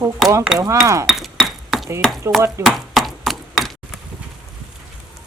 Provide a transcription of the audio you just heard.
ผู้กองแถวห้า ตีจวดอยู่